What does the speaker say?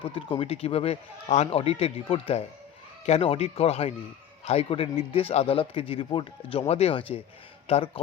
Committee কীভাবে unaudited report দেয়? কেন অডিট করা হয়নি? হাইকোর্টের নির্দেশ, আদালতকে যে রিপোর্ট জমা দেওয়া হয়েছে তার।